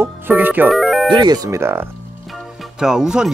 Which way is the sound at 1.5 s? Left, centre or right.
Right.